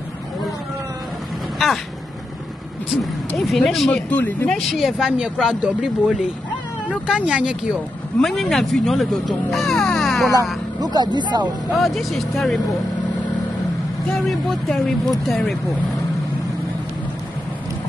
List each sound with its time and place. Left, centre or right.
1.6 s speech: centre
2.9 s speech: centre
3.9 s speech: left
4.5 s speech: centre
8.2 s speech: centre
10.8 s speech: right
11.7 s speech: centre
14.1 s speech: centre